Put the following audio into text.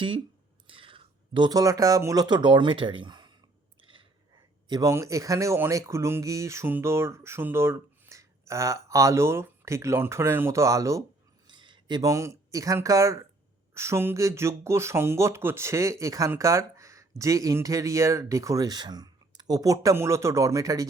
দোতলাটা মূলত ডরমেটারি এবং এখানেও অনেক কুলুঙ্গি, সুন্দর সুন্দর আলো, ঠিক লণ্ঠনের মতো আলো, এবং এখানকার সঙ্গে যোগ্য সঙ্গত করছে এখানকার যে ইন্টেরিয়ার ডেকোরেশন। ওপরটা মূলত ডরমেটারি।